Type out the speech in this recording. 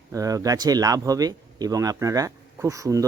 গাছে লাভ হবে এবং আপনারা খুব সুন্দর।